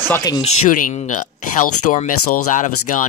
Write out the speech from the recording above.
Fucking shooting Hellstorm missiles out of his gun.